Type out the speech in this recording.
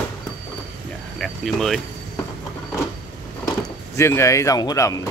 Đẹp như mới. Riêng cái dòng hút ẩm.